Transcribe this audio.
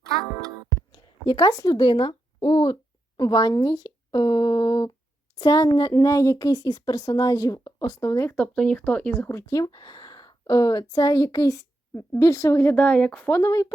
Якась людина у ванній, це не якийсь із персонажів основних, тобто ніхто із гуртів. Це якийсь більше виглядає як фоновий.